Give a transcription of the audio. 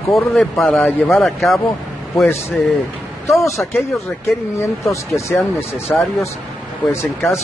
Acorde para llevar a cabo pues todos aquellos requerimientos que sean necesarios, pues en caso.